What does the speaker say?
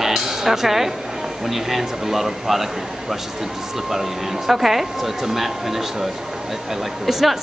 Hands. Okay. When your hands have a lot of product, the brushes tend to slip out of your hands. Okay. So it's a matte finish, so I like the It's not.